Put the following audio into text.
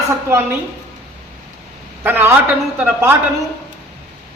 వారసత్వాన్ని, తన ఆటను, తన పాటను.